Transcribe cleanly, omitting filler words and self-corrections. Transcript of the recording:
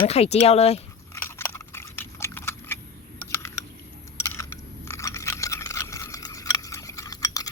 มันไข่เจียวเลย